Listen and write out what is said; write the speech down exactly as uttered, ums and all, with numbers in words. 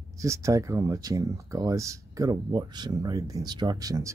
Just take it on the chin, guys. Got to watch and read the instructions.